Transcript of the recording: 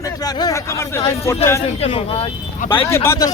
ট্রাকে ধাক্কা মারছে। বাইকে বাতাস।